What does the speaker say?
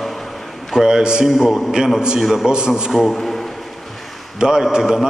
koja je simbol genocida bosanskog. Dajte da